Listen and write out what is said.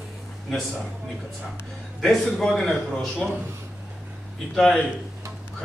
Ne sam, nikad sam. 10 godina je prošlo i taj